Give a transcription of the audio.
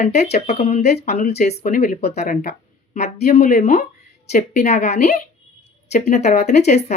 అంటే చెప్పకముందే పనులు చేసుకొని వెళ్ళిపోతారంట. మధ్యములేమో చెప్పినా కానీ చెప్పిన తర్వాతనే చేస్తారు.